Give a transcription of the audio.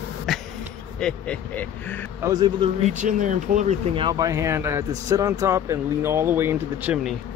I was able to reach in there and pull everything out by hand. I had to sit on top and lean all the way into the chimney.